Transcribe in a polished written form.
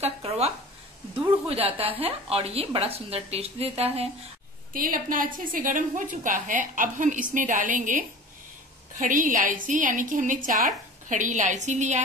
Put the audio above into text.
का कड़वा दूर हो जाता है और ये बड़ा सुंदर टेस्ट देता है। तेल अपना अच्छे से गर्म हो चुका है। अब हम इसमें डालेंगे खड़ी इलायची, यानी कि हमने 4 खड़ी इलायची लिया।